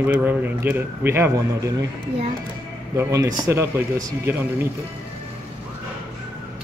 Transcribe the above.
Way we're ever going to get it. We have one though, didn't we? Yeah. But when they sit up like this, you get underneath it.